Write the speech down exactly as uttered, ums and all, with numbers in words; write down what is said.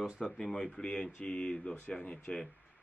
Ostatní moji klienti dosiahnete.